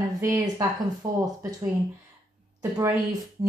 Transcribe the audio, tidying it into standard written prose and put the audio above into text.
Of veers back and forth between the brave